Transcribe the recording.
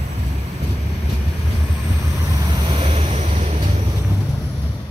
(no speech)